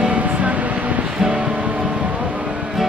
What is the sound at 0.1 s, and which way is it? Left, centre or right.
Music, right.